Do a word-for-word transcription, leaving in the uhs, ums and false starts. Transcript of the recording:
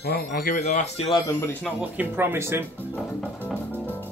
Well, I'll give it the last eleven, but it's not looking promising.